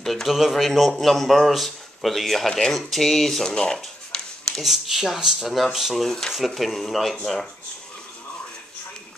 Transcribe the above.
The delivery note numbers, whether you had empties or not. It's just an absolute flipping nightmare.